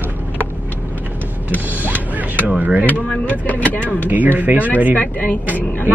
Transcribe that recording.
Just chill, you ready? Okay, well, my mood's going to be down. Get your face ready. Don't expect anything. I'm